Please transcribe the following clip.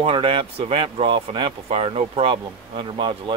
400 amps of amp draw off an amplifier, no problem, undermodulation.